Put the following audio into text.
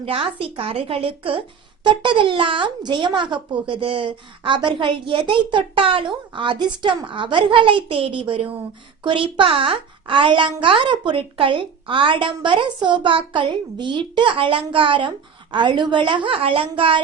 ராசிக்காரர்களுக்கு தொட்டதெல்லாம் ஜெயமாக போகுது. அவர்கள் எதை தொட்டாலும் அதிர்ஷ்டம் அவர்களை தேடி வரும். குறிப்பா அலங்கார பொருட்கள், ஆடம்பர சோபாக்கள், வீட்டு அலங்காரம், அலுவலக அலங்காரம்.